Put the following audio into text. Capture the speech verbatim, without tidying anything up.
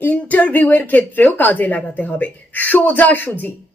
Interview এর ক্ষেত্রেও কাজে লাগাতে হবে। সোজাসুজি।